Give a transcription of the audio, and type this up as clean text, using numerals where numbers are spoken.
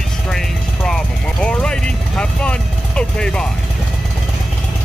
Strange problem. Alrighty, have fun. Okay, bye.